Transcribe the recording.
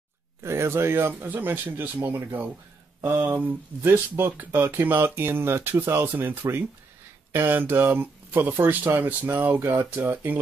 Okay, as I mentioned just a moment ago, this book came out in 2003, and for the first time, it's now got English.